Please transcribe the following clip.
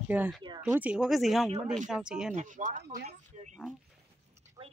Kìa, túi chị có cái gì không? Nó đi sau chị này. Đó.